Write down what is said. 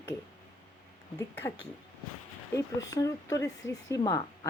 দীক্ষা কি? এই প্রশ্নের উত্তরে শ্রী শ্রী মা।